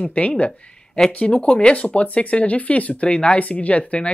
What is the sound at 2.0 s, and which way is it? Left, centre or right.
Speech, left.